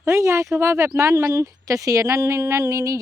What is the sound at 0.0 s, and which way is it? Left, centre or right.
Speech, right.